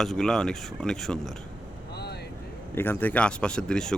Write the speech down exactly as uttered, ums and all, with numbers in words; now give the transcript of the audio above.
গাছগুলো অনেক অনেক সুন্দর। এখান থেকে আশপাশের দৃশ্য।